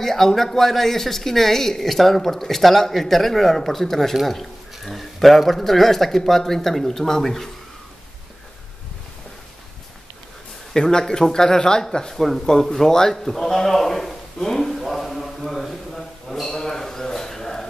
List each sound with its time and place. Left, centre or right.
0.0 s speech: centre
10.7 s speech: centre
12.4 s a sound: centre